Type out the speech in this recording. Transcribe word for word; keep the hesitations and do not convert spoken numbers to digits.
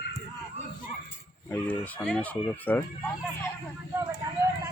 এই যে সামনে সৌরভ স্যার।